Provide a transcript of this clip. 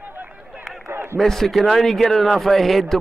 Messer can only get enough ahead to